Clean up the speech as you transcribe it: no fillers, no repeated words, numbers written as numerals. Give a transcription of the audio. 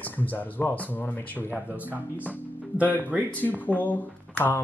Comes out as well, so we want to make sure we have those copies. The grade 2 pool,